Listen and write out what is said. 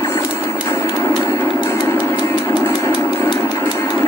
(no speech)